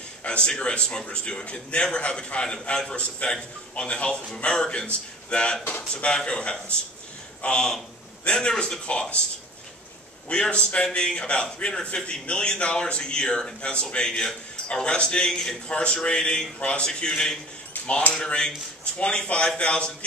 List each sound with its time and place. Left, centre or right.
0.2 s a man's voice: left
5.7 s speech: left
6.0 s a man's voice: centre
10.2 s a man's voice: left
17.8 s a sound: left
18.1 s a man's voice: centre